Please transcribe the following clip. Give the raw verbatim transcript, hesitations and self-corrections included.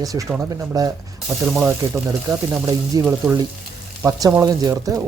Taste ഇഷ്ടമാണ്. പിന്നെ നമ്മുടെ വറ്റൽമുളകൊക്കെ ഇട്ടൊന്ന് എടുക്കുക. പിന്നെ നമ്മുടെ ഇഞ്ചി, വെളുത്തുള്ളി, പച്ചമുളകും ചേർത്ത്.